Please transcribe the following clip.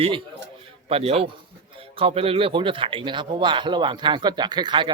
ประเดี๋ยว เข้าไปเรื่อยๆผมจะถ่ายอีกนะครับ เพราะว่าระหว่างทางก็จะคล้ายๆกัน